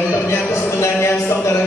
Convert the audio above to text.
Ternyata sebenarnya saudara.